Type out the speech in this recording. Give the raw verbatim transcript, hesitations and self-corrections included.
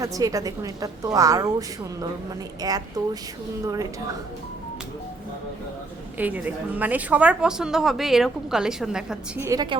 আচ্ছা, এটা দেখুন, এটা তো আরো সুন্দর, মানে এত সুন্দর এটা। এই যে দেখুন, মানে সবার পছন্দ হবে এরকম কালেকশন দেখাচ্ছি। এটা কেমন?